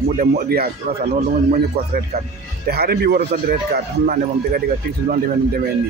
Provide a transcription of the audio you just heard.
Mu dem mu react, understand? Loolu moo ñu cause red card. Te xaarim bi waroon sax red card. Xam naa ne moom dëgga dëgga things doon demee nu mu demee nii.